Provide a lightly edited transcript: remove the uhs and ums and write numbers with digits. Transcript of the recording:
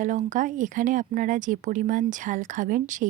লঙ্কা। এখানে আপনারা যে পরিমাণ ঝাল খাবেন সেই।